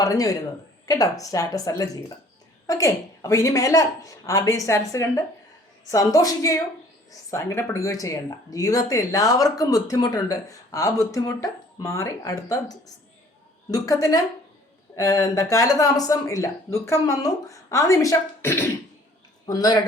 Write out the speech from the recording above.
പറഞ്ഞു വരുന്നത് കേട്ടോ. സ്റ്റാറ്റസ് അല്ല ജീവിതം. ഓക്കെ, അപ്പോൾ ഇനി മേലാൽ ആരുടെയും സ്റ്റാറ്റസ് കണ്ട് സന്തോഷിക്കുകയോ സങ്കടപ്പെടുകയോ ചെയ്യണ്ട. ജീവിതത്തിൽ എല്ലാവർക്കും ബുദ്ധിമുട്ടുണ്ട്. ആ ബുദ്ധിമുട്ട് മാറി അടുത്ത ദുഃഖത്തിന് എന്താ കാലതാമസം ഇല്ല. ദുഃഖം വന്നു, ആ നിമിഷം ഒന്നോ രണ്ടോ.